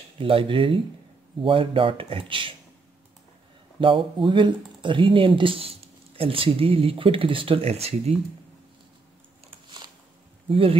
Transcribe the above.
library wire.h. Now we will rename this LCD liquid crystal LCD. We will